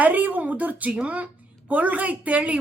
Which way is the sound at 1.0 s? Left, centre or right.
Right.